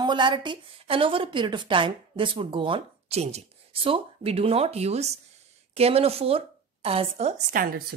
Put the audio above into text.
Molarity, and over a period of time this would go on changing. So we do not use KMnO4 as a standard solution.